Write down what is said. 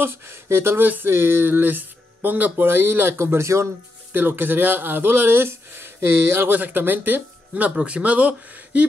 Tal vez les ponga por ahí la conversión de lo que sería a dólares, algo exactamente, un aproximado. Y